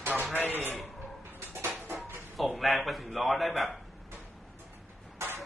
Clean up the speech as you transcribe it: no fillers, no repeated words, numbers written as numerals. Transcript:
ทำให้ ส่งแรงไปถึงล้อได้แบบ